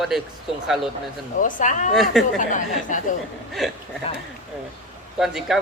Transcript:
ໄດ້ສົ່ງຄ່າລົດແດ່ຊັ້ນ. ໂອ້ ສາທຸ ຂ້ານ້ອຍຄ່ະ ສາທຸ. ກ່ອນຊິກັບ.